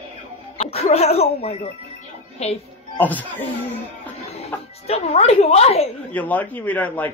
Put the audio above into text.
Oh my god. Heath. Oh, stop running away! You're lucky we don't like.